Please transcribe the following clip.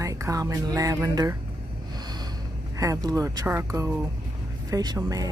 Night Calming Lavender. Have the little charcoal facial mask.